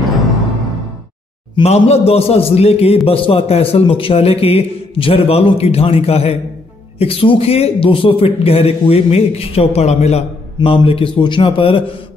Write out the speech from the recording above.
मामला दौसा जिले के बसवा तहसील मुख्यालय के झरवालों की ढाणी का है। एक सूखे 200 फीट गहरे कुएं में एक शव पड़ा मिला। मामले की सूचना पर